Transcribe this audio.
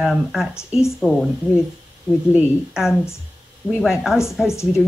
At Eastbourne with Lee, and we went, I was supposed to be doing